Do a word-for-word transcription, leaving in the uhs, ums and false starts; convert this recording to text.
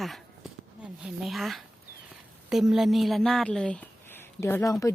นั่นเห็นไหมคะ เต็มระเนระนาดเลย เดี๋ยวลองไป